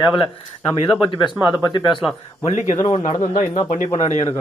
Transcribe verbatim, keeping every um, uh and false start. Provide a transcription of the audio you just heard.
தேவையில்ல, நம்ம எதை பத்தி பேசணுமோ அதை பத்தி பேசலாம். மல்லிக்கு எதனா ஒன்று நடந்திருந்தா என்ன பண்ணி பண்ணானு எனக்கு.